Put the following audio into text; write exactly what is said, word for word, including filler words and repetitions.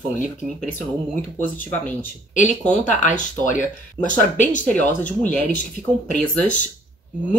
Foi um livro que me impressionou muito positivamente. Ele conta a história, uma história bem misteriosa de mulheres que ficam presas num